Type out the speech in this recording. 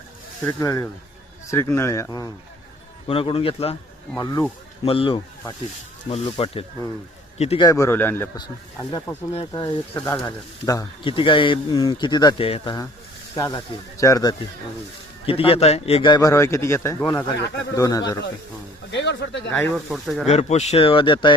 श्रीकनळी. श्रीकनळ्या. कोणाकडून घेतला? मल्लू. मल्लू. पाटील. मल्लू पाटील. किती गाय भरवले आणल्यापासून? आणल्यापासून एक 110 झाले. 10. किती गाय, किती दाते आहे आता हा? चार जाती. चार दाते. किती घेताय एक गाय भरवाय, किती घेताय? 2000 घेतात. 2000 रुपये. गाईवर सोडतो जरा. घरपोच सेवा देताय.